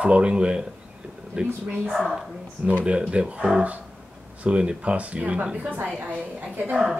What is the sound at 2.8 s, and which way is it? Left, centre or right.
Speech, right.